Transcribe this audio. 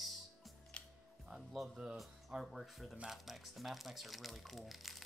I love the artwork for the Mathmechs. The Mathmechs are really cool.